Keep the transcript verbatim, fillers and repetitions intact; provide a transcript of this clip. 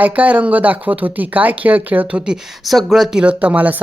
काय रंग दाखवत होती, काय खेळ खेळत होती, सगळं तिलोत्तमाला.